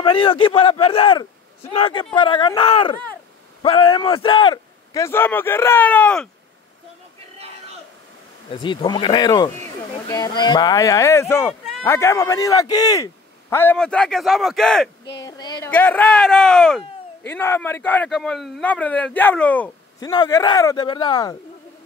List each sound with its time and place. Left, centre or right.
0.0 s a man's voice: centre
8.5 s a man's voice: centre
15.2 s a man's voice: centre